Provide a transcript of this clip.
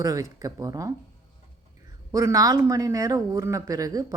வைக்க போகிறோம். ஒரு 4 மணி நேரம் ஊறின பிறகு.